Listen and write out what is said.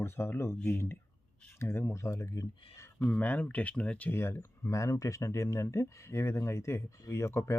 3 సార్లు గీయండి. ఈ విధంగా 3 సార్లు గీయండి. మ్యానిఫెస్టేషన్ అనేది చేయాలి. మ్యానిఫెస్టేషన్ అంటే ఏంటంటే ఏ విధంగా అయితే ఈ యొక్క.